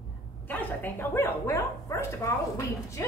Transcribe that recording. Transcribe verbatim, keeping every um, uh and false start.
Gosh, I think I will. Well, first of all, we just